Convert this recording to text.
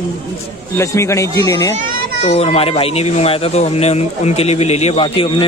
लक्ष्मी गणेश जी लेने हैं, तो हमारे भाई ने भी मंगाया था तो हमने उनके लिए भी ले लिया। बाकी हमने।